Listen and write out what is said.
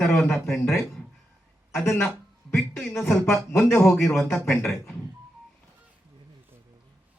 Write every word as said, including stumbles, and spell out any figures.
ಇರುವಂಥ pen drive, ಅದನ್ನು ಬಿಟ್ಟು ಇನ್ನೊಂದು ಸ್ವಲ್ಪ ಮುಂದೆ ಹೋಗಿರುವಂಥ ಪೆನ್ ಡ್ರೈವ್.